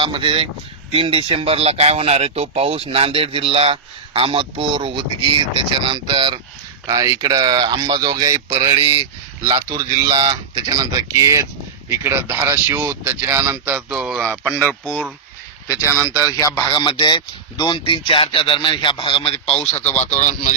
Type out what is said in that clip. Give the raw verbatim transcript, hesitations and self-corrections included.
मध्ये तीन डिसेंबरला काय होणार आहे, तो पाऊस नांदेड जिल्हा, अहमदपूर, उदगीर, त्याच्यानंतर अ, इकडं अंबाजोगाई, परळी, लातूर जिल्हा, त्याच्यानंतर केज, इकडं धाराशिव, त्याच्यानंतर तो अ, पंढरपूर, त्याच्यानंतर ह्या भागामध्ये दोन तीन चारच्या दरम्यान ह्या भागामध्ये पावसाचं वातावरण म्हणजे.